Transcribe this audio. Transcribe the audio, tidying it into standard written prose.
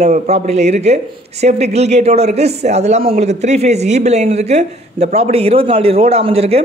ப்ராப்பர்ட்டியில் இருக்குது. Safety grill கேட்டோடு இருக்குது. அது இல்லாமல் உங்களுக்கு 3 face EB line இருக்குது. இந்த ப்ராப்பர்ட்டி 24 ரோடு அமைஞ்சிருக்கு.